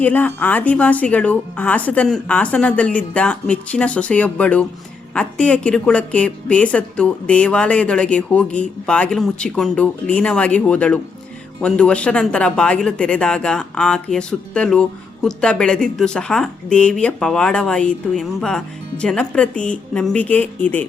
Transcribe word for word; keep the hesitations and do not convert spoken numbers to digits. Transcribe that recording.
ಕೆಲ ಆದಿವಾಸಿಗಳು ಹಾಸದ ಹಾಸನದಲ್ಲಿದ್ದ ಮೆಚ್ಚಿನ ಸೊಸೆಯೊಬ್ಬಳು ಅತ್ತೆಯ ಕಿರುಕುಳಕ್ಕೆ ಬೇಸತ್ತು ದೇವಾಲಯದೊಳಗೆ ಹೋಗಿ ಬಾಗಿಲು ಮುಚ್ಚಿಕೊಂಡು ಲೀನವಾಗಿ ಹೋದಳು. ಒಂದು ವರ್ಷ ನಂತರ ಬಾಗಿಲು ತೆರೆದಾಗ ಆಕೆಯ ಸುತ್ತಲೂ ಹುತ್ತ ಬೆಳೆದಿದ್ದು ಸಹ ದೇವಿಯ ಪವಾಡವಾಯಿತು ಎಂಬ ಜನಪ್ರತಿ ನಂಬಿಕೆ ಇದೆ.